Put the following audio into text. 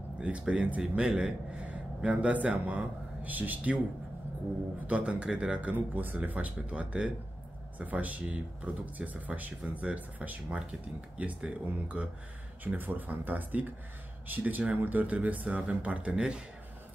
Experienței mele, mi-am dat seama și știu cu toată încrederea că nu poți să le faci pe toate, să faci și producție, să faci și vânzări, să faci și marketing, este o muncă și un efort fantastic și de cele mai multe ori trebuie să avem parteneri.